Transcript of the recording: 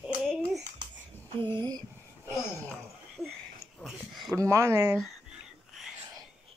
Good morning.